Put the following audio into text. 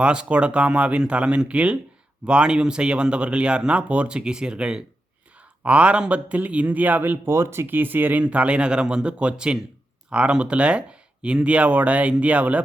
வாஸ்கோட காமாவின் தலைமையின் கீழ் வாணிபம் செய்ய வந்தவர்கள் யாருன்னா போர்ச்சுகீசியர்கள். ஆரம்பத்தில் இந்தியாவில் போர்ச்சுகீசியரின் தலைநகரம் வந்து கொச்சின். ஆரம்பத்தில் இந்தியாவில்.